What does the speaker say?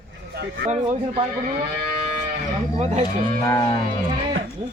আমি ওইখানে পার করে দেবো, আমি তোমার দায়িত্ব।